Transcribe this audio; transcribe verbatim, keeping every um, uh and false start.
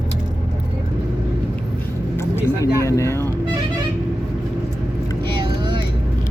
ถึงอินเดียแล้ว แกเอ้ย